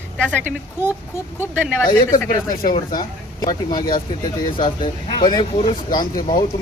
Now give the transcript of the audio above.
त्यासाठी मी खूप खूप खूप धन्यवाद देते सगळ्या एकच प्रश्न शेवटचा, पाठीमागे असते त्याचे यश असते, पण एक पुरुष आमचे भाऊ.